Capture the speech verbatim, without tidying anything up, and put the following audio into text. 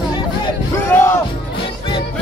Hurra!